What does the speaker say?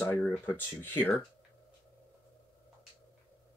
Side, you're going to put 2 here.